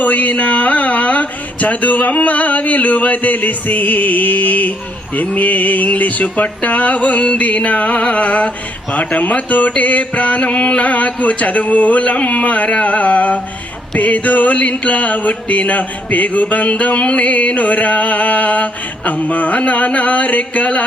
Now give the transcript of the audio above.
పోయినా చదువమ్మ విలువ తెలిసి ఎంఏ ఇంగ్లీషు పట్టా పొందినా పాటమ్మతోటే ప్రాణం నాకు చదువులమ్మరా. పేదోలింట్లా పుట్టిన పేగుబంధం నేనురా, అమ్మా నానా రెక్కల.